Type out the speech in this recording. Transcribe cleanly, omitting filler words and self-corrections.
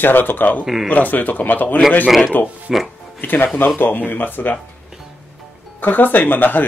原とか浦添とかまたお願いしないといけなくなるとは思いますが、かかさ今那覇。